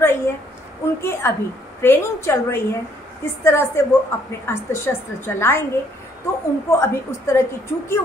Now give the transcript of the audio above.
रही है, उनके अभी ट्रेनिंग चल रही है, किस तरह से वो अपने अस्त्र शस्त्र चलाएंगे, तो उनको अभी उस तरह की, चूंकि।